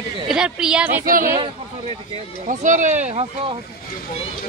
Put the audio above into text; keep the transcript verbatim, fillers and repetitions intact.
इधर प्रिया बैठी है। हंसो रे हंसो।